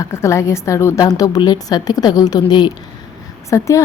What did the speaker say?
పక్కకు లాగేస్తాడు. దాంతో బుల్లెట్ సత్యకు తగులుతుంది. సత్య.